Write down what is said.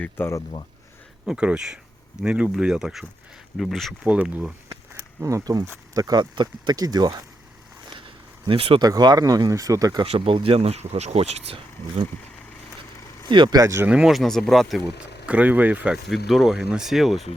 Гектара два. Ну, коротше, не люблю я так, щоб люблю, щоб поле було. Ну, на тому такі діла. Не все так гарно і не все так аж обалденно, що аж хочеться. Розумієте? І опять же, не можна забрати от крайовий ефект. Від дороги насіялось.